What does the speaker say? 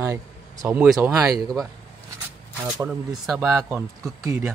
60 62 rồi các bạn. Con âm ly Saba còn cực kỳ đẹp.